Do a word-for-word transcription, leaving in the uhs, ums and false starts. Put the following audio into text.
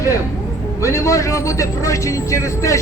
Ми не можемо бути прощені через те,